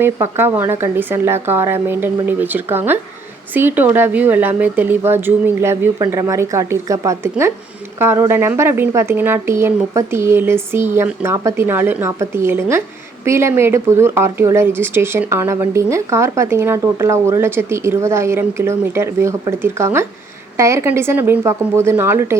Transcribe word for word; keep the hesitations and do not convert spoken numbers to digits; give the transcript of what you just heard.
பக்காவான கண்டிஷனில் காரை மெயின்டைன் பண்ணி வச்சுருக்காங்க. சீட்டோட வியூ எல்லாமே தெளிவாக ஜூமிங்கில் வியூ பண்ணுற மாதிரி காட்டியிருக்க, பார்த்துக்குங்க. காரோட நம்பர் அப்படின்னு பார்த்தீங்கன்னா டிஎன் முப்பத்தி ஏழு சிஎம் நாற்பத்தி நாலு நாற்பத்தி ஏழுங்க. பீளமேடு புதூர் ஆர்டிஓவில் ரிஜிஸ்ட்ரேஷன் ஆன வண்டிங்க. கார் பார்த்தீங்கன்னா டோட்டலாக ஒரு லட்சத்தி இருபதாயிரம் கிலோமீட்டர் உபயோகப்படுத்தியிருக்காங்க. டயர் கண்டிஷன் அப்படின்னு பார்க்கும்போது நாலு டயர்.